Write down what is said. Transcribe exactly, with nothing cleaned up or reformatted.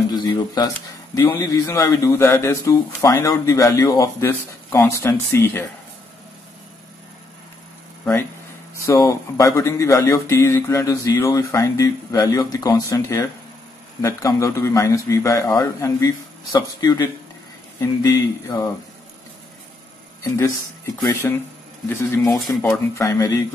To zero plus. The only reason why we do that is to find out the value of this constant C here, right? So by putting the value of t is equal to zero, we find the value of the constant here that comes out to be minus V by R, and we substitute it in the uh, in this equation. This is the most important primary